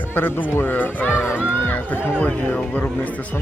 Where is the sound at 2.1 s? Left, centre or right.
Left.